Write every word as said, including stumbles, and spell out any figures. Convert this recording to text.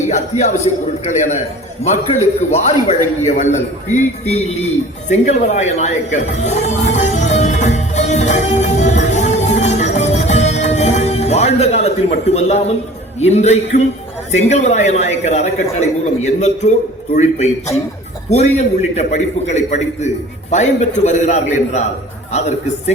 அத்தியாவசிய பொருட்கள் என மக்களுக்கு வாரி வழங்கிய வள்ளல் பி டி லீ செங்கல்வராய நாயக்கர். வாழ்ந்த காலத்தில் மட்டுமல்லாமல் இன்றைக்கும் செங்கல்வராய நாயக்கர் அறக்கட்டளை மூலம் எண்ணற்றோர் தொழில் பயிற்சி, பொறியியல் உள்ளிட்ட படிப்புகளை படித்து பயன்பெற்று வருகிறார்கள் என்றால் அதற்கு.